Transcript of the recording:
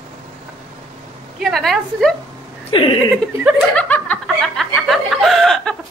କି ହେଲା, ନାଇଁ ହସୁଛୁ ଯେ?